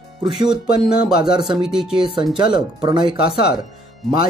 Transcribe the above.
कृषी उत्पन्न बाजार समितीचे संचालक प्रणय कासार,